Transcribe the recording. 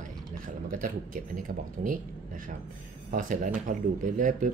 นะครับแล้วมันก็จะถูกเก็บไว้ในกระบอกตรงนี้นะครับ พอเสร็จแล้วเนี่ยพอดูดไปเรื่อยปุ๊บ